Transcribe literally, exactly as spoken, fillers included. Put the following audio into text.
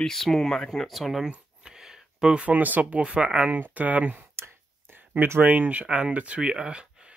Small magnets on them, both on the subwoofer and um, mid-range and the tweeter.